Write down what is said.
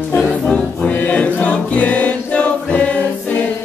Es tu pueblo quien te ofrece.